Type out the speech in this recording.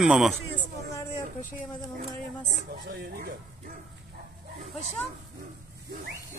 Mama. Paşa yesin onlar da yer. Paşa yemeden onlar yemez. Paşa yeni gel. Paşa.